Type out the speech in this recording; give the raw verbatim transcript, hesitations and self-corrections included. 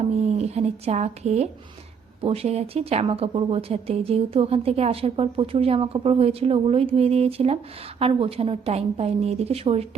আমি এখানে চা খেয়ে বসে গেছি জামা কাপড় গোছাতে। যেহেতু ওখান থেকে আসার পর প্রচুর জামা কাপড় হয়েছিল, ওগুলোই ধুয়ে দিয়েছিলাম, আর গোছানোর টাইম পাইনি। এদিকে শরীরটা।